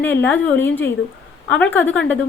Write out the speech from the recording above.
എല്ലാ ജോലിയും ചെയ്തു. അവൾക്കത് കണ്ടതും.